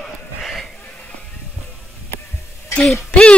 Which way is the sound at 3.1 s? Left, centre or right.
Centre.